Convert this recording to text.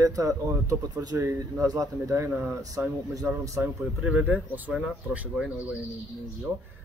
To potvrđuje i na zlatna medalja na sajmu, Međunarodnom sajmu poljoprivrede, osvojena prošle godine, ove godine nije bilo.